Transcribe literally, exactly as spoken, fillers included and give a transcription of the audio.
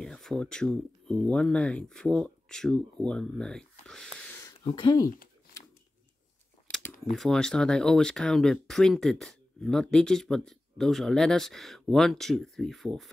Four two one nine, four two one nine. Okay. Before I start, I always count the printed, not digits, but those are letters. One, two, three, four, five.